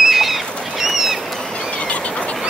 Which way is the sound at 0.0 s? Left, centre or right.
Centre.